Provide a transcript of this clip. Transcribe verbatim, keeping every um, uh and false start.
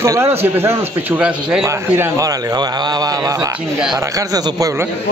Varos y empezaron los pechugazos, y ahí le van tirando. Órale, va, va, va, va, va. A rajarse a su pueblo, ¿eh?